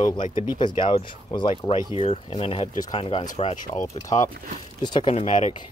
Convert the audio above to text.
Like the deepest gouge was like right here, and then it had just kind of gotten scratched all up the top. Just took a pneumatic.